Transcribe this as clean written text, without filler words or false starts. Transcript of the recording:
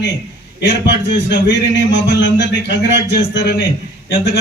ఏర్పాటు చేసిన వీరిని మమ్మల్ని అందరినీ కంగ్రాట్ చేస్తారని ఎంతగానో.